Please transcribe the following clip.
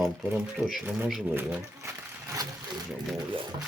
Бампером точно можливо. Замовляв.